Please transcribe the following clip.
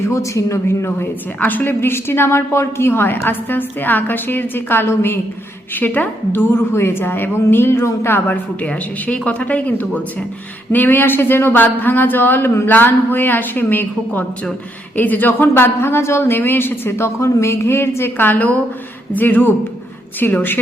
দেহ ছিন্ন ভিন্ন হয়েছে। আসলে বৃষ্টি নামার পর কি হয়, আস্তে আস্তে আকাশের যে কালো মেঘ সেটা দূর হয়ে যায় এবং নীল রংটা আবার ফুটে আসে। সেই কথাটাই কিন্তু বলছেন, নেমে আসে যেন বাঁধ ভাঙা জল, ম্লান হয়ে আসে মেঘ কজ্জল। এই যে যখন বাঁধ ভাঙা জল নেমে এসেছে তখন মেঘের যে কালো যে রূপ ছিল।